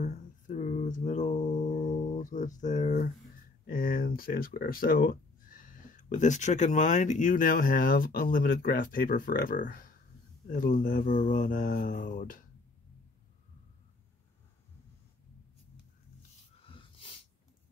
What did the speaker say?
Through the middle, so it's there, and same square. So with this trick in mind, you now have unlimited graph paper forever. It'll never run out.